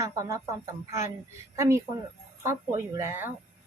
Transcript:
ความรักความสัมพันธ์ ถ้ามีคนครอบครัวอยู่แล้ว